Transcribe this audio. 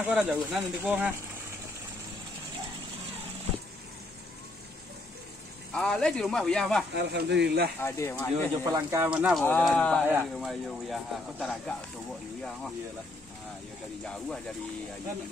Ko urang jauah nan di ko, ha. Ah, lai di rumah Buya mah. Alhamdulillah. Ade, mah. Yo, jo palangka mana bawa jalan nampak ya. Di rumah yo, Buya. Ko taragak sobok di Buya mah. Iyolah. Ah, yo dari jauah, dari Aia.